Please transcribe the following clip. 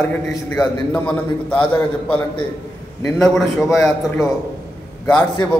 Target చేసింది కాదు. నిన్న మనం మీకు తాజాగా చెప్పాలంటే నిన్న కూడా శోభాయాత్రలో గాడ్సే.